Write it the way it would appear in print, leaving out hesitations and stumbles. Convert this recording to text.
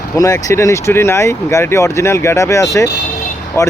কোনো accident history নাই, গাড়িটি অরিজিনাল গেটআপে আছে।